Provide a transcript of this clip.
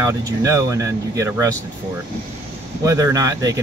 How did you know? And then you get arrested for it. Whether or not they can